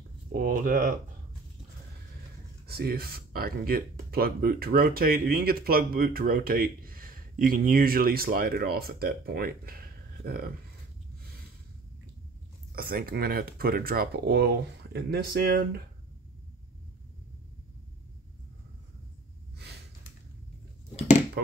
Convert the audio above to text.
Oiled up. See if I can get the plug boot to rotate. If you can get the plug boot to rotate, you can usually slide it off at that point. I think I'm gonna have to put a drop of oil in this end.